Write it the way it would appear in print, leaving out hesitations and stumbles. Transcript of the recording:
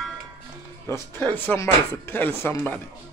Just tell somebody fi tell somebody.